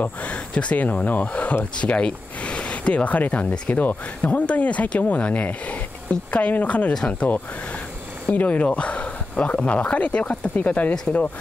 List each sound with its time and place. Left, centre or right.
0.0 s speech: left